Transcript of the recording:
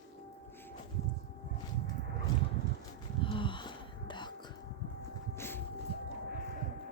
Так.